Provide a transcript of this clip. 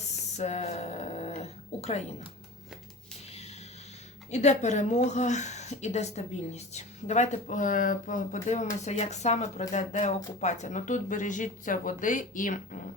Україна. Іде перемога, іде стабільність. Давайте подивимося, як саме пройде деокупація. Ну, тут бережіться води і.